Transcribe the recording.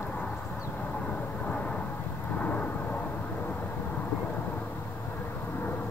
(no speech)